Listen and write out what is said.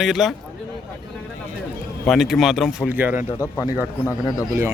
ఇట్లా పనికి మాత్రం ఫుల్ గ్యారెంటీ అట. పని కట్టుకున్నాకనే డబ్బులు.